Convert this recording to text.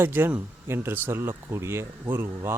என்று சொல்லக்கூடிய ஒரு